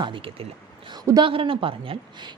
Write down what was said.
സാധിക്കത്തില്ല. ഉദാഹരണം പറഞ്ഞാൽ,